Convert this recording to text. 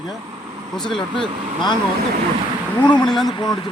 கொசுக்கள் எடுத்து நாங்கள் வந்து 3 மணிலேருந்து ஃபோன் அடிச்சு.